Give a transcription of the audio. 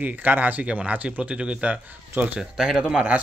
কার হাসি কেমন, হাসি প্রতিযোগিতা চলছে। তাহিরা তোমার হাসি।